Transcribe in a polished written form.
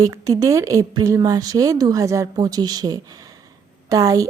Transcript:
ব্যক্তিদের এপ্রিল মাসে 2025-এ। তাই।